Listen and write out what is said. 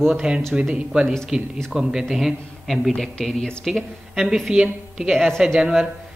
Both hands with equal skill, इसको हम कहते हैं एम्बिडेक्टेरियस, ठीक है। एम्बिफियन, ठीक है, ऐसे जानवर।